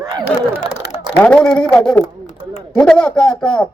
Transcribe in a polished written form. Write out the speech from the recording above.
నడువులు ఇరిగి పడ్డాడు. ఉంటుందా?